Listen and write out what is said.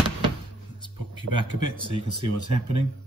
Let's pop you back a bit so you can see what's happening.